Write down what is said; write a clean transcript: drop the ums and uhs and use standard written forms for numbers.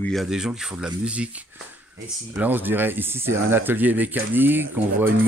Il y a des gens qui font de la musique. Et si. Là, on se dirait, ici, c'est un atelier mécanique, on voit une